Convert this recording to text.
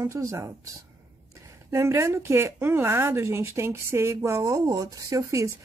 Pontos altos. Lembrando que um lado, gente, tem que ser igual ao outro. Se eu fiz